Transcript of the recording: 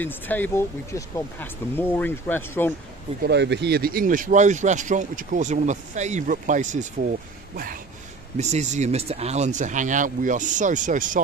Table. We've just gone past the Moorings restaurant. We've got over here the English Rose restaurant, which of course is one of the favourite places for, well, Miss Izzy and Mr. Allen to hang out. We are so, so sorry.